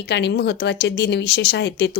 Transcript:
आणि महत्त्वाचे दिनविशेष आहेत ते.